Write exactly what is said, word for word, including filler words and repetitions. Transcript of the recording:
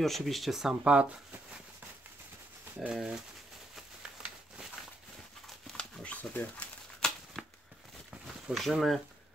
I oczywiście sam pad. E, już sobie otworzymy.